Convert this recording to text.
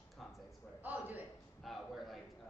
Context where Oh, do it. Where like.